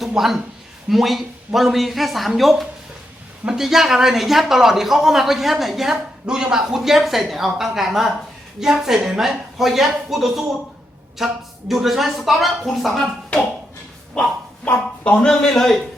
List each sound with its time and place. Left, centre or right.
0.2 s speech: centre
15.0 s speech: centre
15.3 s a man's voice: centre